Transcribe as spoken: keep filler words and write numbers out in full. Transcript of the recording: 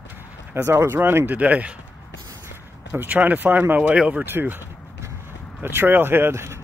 As I was running today, I was trying to find my way over to a trailhead.